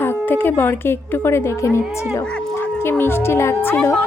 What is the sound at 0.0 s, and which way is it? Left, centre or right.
Speech, left.